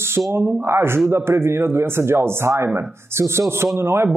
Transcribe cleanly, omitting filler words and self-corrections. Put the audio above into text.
Sono ajuda a prevenir a doença de Alzheimer. Se o seu sono não é